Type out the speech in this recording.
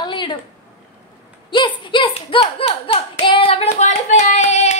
തള്ളിയിടും. Yes yes, go go go. നമ്മൾ qualify ആയേ.